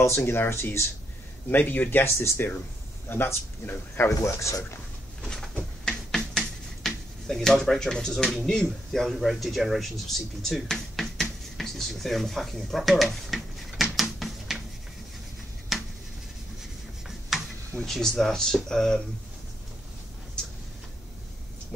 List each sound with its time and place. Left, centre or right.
0.0 s speech: left
1.5 s a man's voice: left
5.9 s finger snapping: centre
8.5 s speech: centre
13.9 s typewriter: centre
15.7 s writing: centre
17.3 s a sound: centre
17.8 s speech: centre